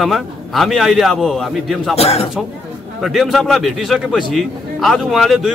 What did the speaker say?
हामी अहिले अब हामी डिएम साहबलाई भेट्छौँ र डिएम साहबलाई भेटिसकेपछि आज उहाँले दुई।